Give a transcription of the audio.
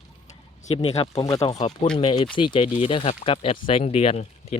คลิปนี้ครับผมก็ต้องขอบคุณแม่ FC ใจดีด้วยครับกับแอดแสงเดือนที่